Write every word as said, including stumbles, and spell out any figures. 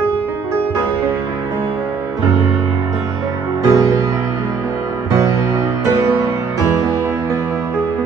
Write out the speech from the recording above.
(no speech)